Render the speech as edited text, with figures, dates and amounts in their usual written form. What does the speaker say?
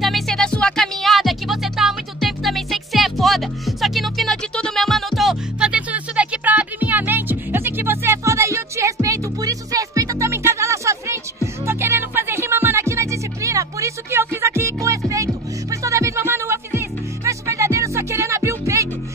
Também sei da sua caminhada, que você tá há muito tempo, também sei que você é foda. Só que no final de tudo, meu mano, eu tô fazendo isso daqui pra abrir minha mente. Eu sei que você é foda e eu te respeito, por isso você respeita também tá lá na sua frente. Tô querendo fazer rima, mano, aqui na disciplina, por isso que eu fiz aqui com respeito. Pois toda vez, meu mano, eu fiz isso, verso verdadeiro, só querendo abrir o peito.